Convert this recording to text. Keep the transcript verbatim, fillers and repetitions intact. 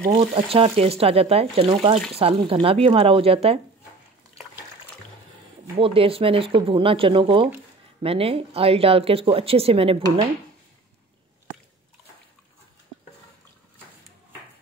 बहुत अच्छा टेस्ट आ जाता है चनों का, सालन घना भी हमारा हो जाता है। बहुत देर से मैंने इसको भूना, चनों को मैंने ऑयल डाल के इसको अच्छे से मैंने भूना है।